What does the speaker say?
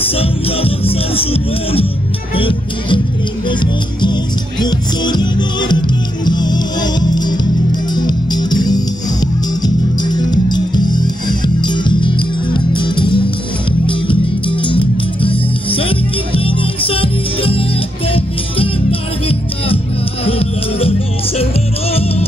Salió a avanzar su vuelo, perdido entre los bombos de un soñador eterno. Cerquita del salitre de mi cantar ventana, de los senderos.